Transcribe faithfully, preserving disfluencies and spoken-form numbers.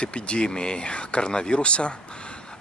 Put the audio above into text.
Эпидемией коронавируса.